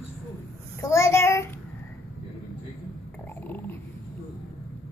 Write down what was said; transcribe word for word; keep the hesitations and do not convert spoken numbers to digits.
Glitter. Glitter.